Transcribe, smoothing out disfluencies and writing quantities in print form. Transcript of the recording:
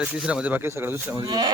तिसऱ्यामध्ये, बाकी सगळ्या दुसऱ्यामध्ये.